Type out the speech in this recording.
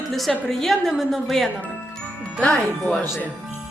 Лише приємними новинами. Дай Боже!